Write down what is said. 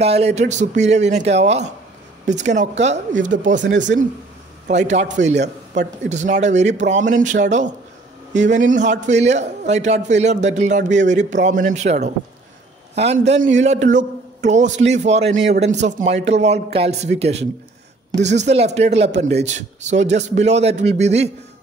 Dilated superior vena cava, which can occur if the person is in right heart failure, but it is not a very prominent shadow. Even in heart failure, right heart failure, that will not be a very prominent shadow. And then you'll have to look closely for any evidence of mitral valve calcification. This is the left atrial appendage. So just below that will be the